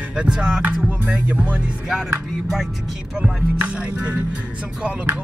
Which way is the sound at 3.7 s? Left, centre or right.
Right.